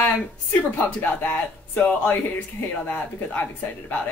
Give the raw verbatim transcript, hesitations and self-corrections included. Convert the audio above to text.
I'm super pumped about that. So all you haters can hate on that because I'm excited about it.